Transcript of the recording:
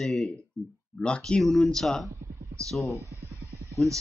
चाहिँ लकी हुनुहुन्छ। सो कुन।